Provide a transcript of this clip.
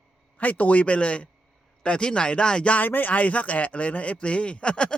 ให้ตุยไปเลย แต่ที่ไหนได้ยายไม่ไอสักแอะเลยนะ FC